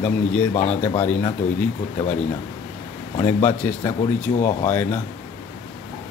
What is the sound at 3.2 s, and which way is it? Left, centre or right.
Speech, centre.